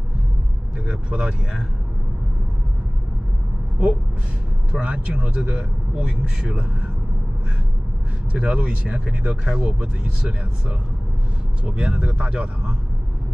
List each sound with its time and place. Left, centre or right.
0.8 s speech: right
4.7 s speech: right
8.3 s speech: right